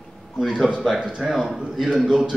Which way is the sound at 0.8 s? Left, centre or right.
Centre.